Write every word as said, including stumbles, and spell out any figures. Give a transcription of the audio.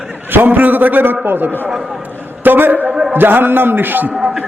সম্পৃক্ত থাকলে ভাগ পাওয়া যাবে, তবে জাহান্নাম নিশ্চিত।